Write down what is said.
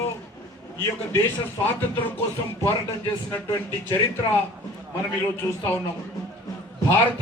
ఈ యొక్క దేశ స్వాతంత్రం కోసం పోరాటం చేసినటువంటి చరిత్ర మనం ఈరోజు చూస్తా ఉన్నాం. భారత.